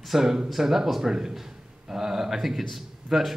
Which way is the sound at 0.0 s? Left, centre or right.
Centre.